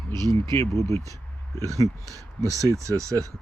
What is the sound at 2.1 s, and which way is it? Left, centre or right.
Speech, right.